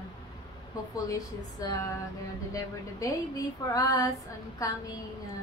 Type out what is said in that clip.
Hopefully she's gonna deliver the baby for us on coming.